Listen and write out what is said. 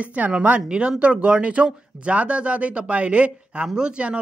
च्यानलमा निरन्तर गर्नेछौँ। जाँदा जाँदै तपाईँले हाम्रो च्यानल।